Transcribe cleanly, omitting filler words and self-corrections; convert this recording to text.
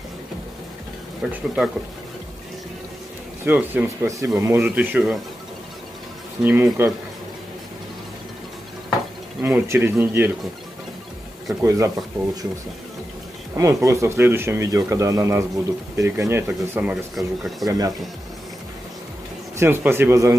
Так что так вот. Все, всем спасибо. Может, еще сниму как, может, через недельку, какой запах получился. А может, просто в следующем видео, когда ананас буду перегонять, тогда сам расскажу, как про мяту. Всем спасибо за внимание.